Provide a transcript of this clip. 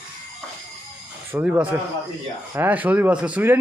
সজীব আজকে, হ্যাঁ সজীব আজকে সুইরে।